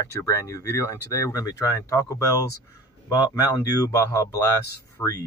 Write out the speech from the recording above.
Back to a brand new video, and today we're going to be trying Taco Bell's Mountain Dew Baja Blast Freeze.